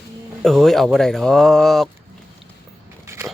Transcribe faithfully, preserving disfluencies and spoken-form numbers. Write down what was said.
เอ้ยเอาบ่ได้ดอก